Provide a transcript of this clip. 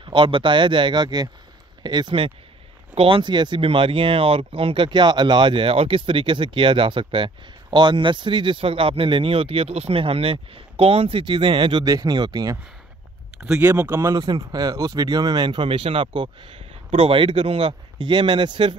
और बताया जाएगा कि इसमें कौन सी ऐसी बीमारियां हैं और उनका क्या इलाज है और किस तरीके से किया जा सकता है। और नर्सरी जिस वक्त आपने लेनी होती है तो उसमें हमने कौन सी चीज़ें हैं जो देखनी होती हैं। तो ये मुकम्मल उस वीडियो में मैं इंफॉर्मेशन आपको प्रोवाइड करूँगा। ये मैंने सिर्फ